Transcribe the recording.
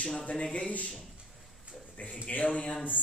Of the negation, the Hegelian.